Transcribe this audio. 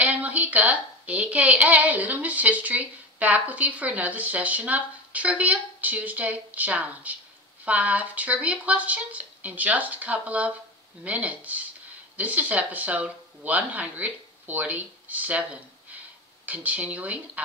Ann Mojica, aka Little Miss History, back with you for another session of Trivia Tuesday Challenge. 5 trivia questions in just a couple of minutes. This is episode 147, continuing